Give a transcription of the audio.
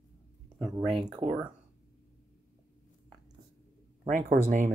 A Rancor. Rancor's name